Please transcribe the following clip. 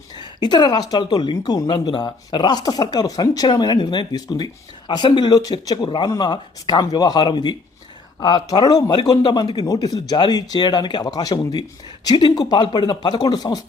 ఇతర రాష్ట్రాలతో లింకు ఉన్నందున రాష్ట్ర సర్కారు సంచలనమైన నిర్ణయం తీసుకుంది. అసెంబ్లీలో చర్చకు రానున్న స్కామ్ వ్యవహారం ఇది. త్వరలో మరికొంతమందికి నోటీసులు జారీ చేయడానికి అవకాశం ఉంది. చీటింగ్కు పాల్పడిన 11 సంస్థ.